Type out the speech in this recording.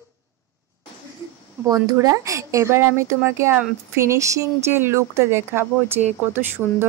বন্ধুরা, এবার আমি তোমাকে ফিনিশিং যে লুকটা দেখাবো যে কত সুন্দর।